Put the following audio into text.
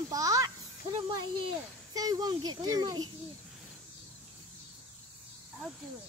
Box. Put him right here. So he won't get dirty. Put him right here. I'll do it.